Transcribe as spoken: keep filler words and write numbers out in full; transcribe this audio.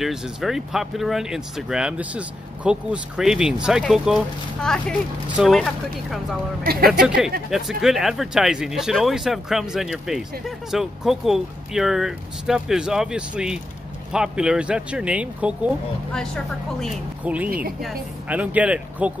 Is very popular on Instagram. This is Coco's Cravings. Hi, Coco. Hi. So I might have cookie crumbs all over my face. That's okay. That's a good advertising. You should always have crumbs on your face. So, Coco, your stuff is obviously popular. Is that your name, Coco? Uh, sure, for Colleen. Colleen. Yes. I don't get it. Coco.